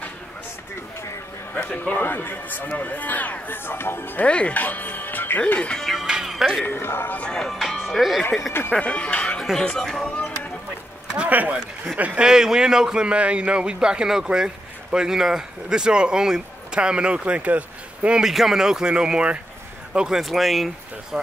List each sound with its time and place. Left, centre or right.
1.6 s speech: left
4.2 s speech: centre
5.6 s speech: centre
6.0 s music: centre
6.6 s speech: left
7.2 s speech: centre
8.7 s speech: centre
9.4 s speech: centre
11.2 s speech: right
12.2 s a man's voice: centre
18.2 s a man's voice: centre
20.2 s speech: centre